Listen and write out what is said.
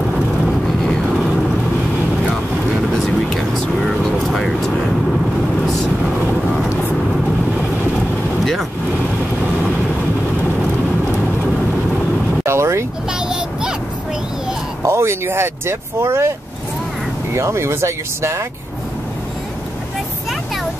Yeah, we had a busy weekend, so we were a little tired today. So, yeah. Celery? And I had dip for it. Oh, and you had dip for it? Yeah. Yummy. Was that your snack? Mm-hmm.